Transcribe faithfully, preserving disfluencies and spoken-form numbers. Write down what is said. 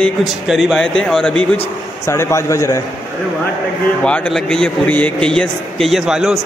कुछ करीब आए थे और अभी कुछ साढ़े पाँच बज रहे हैं। वाट लग गई है पूरी। एक के एस के एस वालों।